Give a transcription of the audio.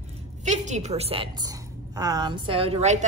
50%. So to write that